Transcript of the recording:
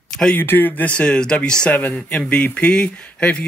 Hey YouTube, this is W7MVP. Hey, if you